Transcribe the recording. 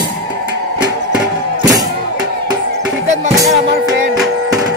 সিদ্ধার্থ মালাকার আমার ফ্রেন্ড।